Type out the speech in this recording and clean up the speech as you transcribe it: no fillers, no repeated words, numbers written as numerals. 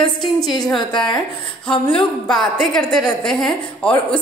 Interesting चीज होता है, हम लोग बातें करते रहते हैं और।